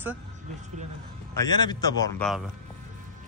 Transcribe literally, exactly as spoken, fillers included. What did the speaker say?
Ha, yana bitta bormi baribir?